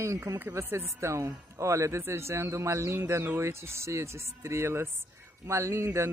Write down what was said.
Como que vocês estão? Olha, desejando uma linda noite cheia de estrelas, uma linda